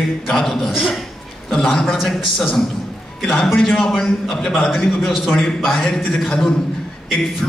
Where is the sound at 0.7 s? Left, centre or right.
Centre.